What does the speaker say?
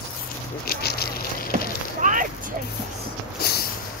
Right.